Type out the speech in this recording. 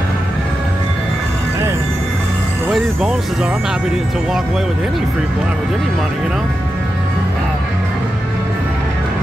Man, the way these bonuses are, I'm happy to walk away with any free play, with any money, you know? Wow.